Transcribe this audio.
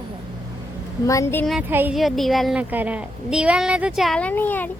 મંદિરના થઈ ગયો, દિવાલના કરા. દિવાલના તો ચાલે નહીં યાર.